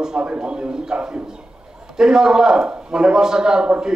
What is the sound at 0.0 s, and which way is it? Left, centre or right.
A man's voice, centre.